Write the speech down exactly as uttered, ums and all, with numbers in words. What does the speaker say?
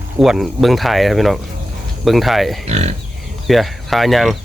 อ้วนเบิ้งไทยครับพี่น้อง เบิ้งไทย เพียทายาง